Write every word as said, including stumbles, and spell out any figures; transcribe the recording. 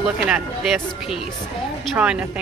Looking at this piece, trying to think.